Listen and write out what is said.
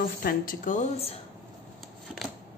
Of Pentacles.